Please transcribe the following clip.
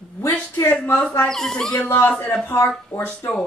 Which kid is most likely to get lost at a park or store?